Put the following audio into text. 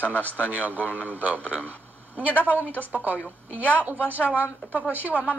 W stanie ogólnym dobrym. Nie dawało mi to spokoju. Ja uważałam, poprosiłam mamę.